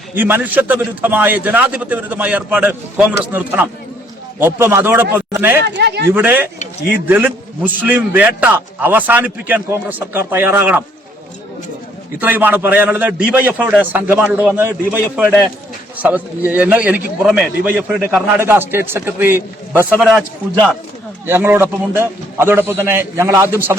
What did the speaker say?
ഈ മനുഷ്യത്വ വിരുദ്ധമായ, ജനാധിപത്യ വിരുദ്ധമായ ഏർപ്പാട് കോൺഗ്രസ് നിർത്തണം. ഒപ്പം അതോടൊപ്പം തന്നെ ഇവിടെ ഈ ദളിത് മുസ്ലിം വേട്ട അവസാനിപ്പിക്കാൻ കോൺഗ്രസ് സർക്കാർ തയ്യാറാകണം. ഇത്രയുമാണ് പറയാനുള്ളത്. ഡിവൈഎഫ്ഐയുടെ സംഘമാണ് ഇവിടെ വന്നത്. ഡിവൈഎഫ്ഐയുടെ, എനിക്ക് പുറമെ ഡിവൈഎഫ്ഐയുടെ കർണാടക സ്റ്റേറ്റ് സെക്രട്ടറി ബസവരാജ് പൂജാർ ഞങ്ങളോടൊപ്പമുണ്ട്. അതോടൊപ്പം തന്നെ ഞങ്ങൾ ആദ്യം.